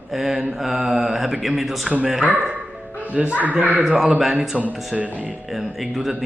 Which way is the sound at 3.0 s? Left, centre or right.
Right.